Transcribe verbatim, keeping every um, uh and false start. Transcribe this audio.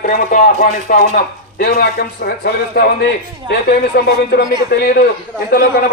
ప్రేమతో ఆహ్వానిస్తా ఉన్నాం. దేవుని వాక్యం సెలవిస్తా ఉంది, రేపేమి సంభవించడం మీకు తెలియదు. ఇంతలో కనబ.